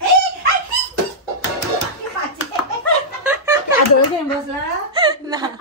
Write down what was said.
A dol khe bosla.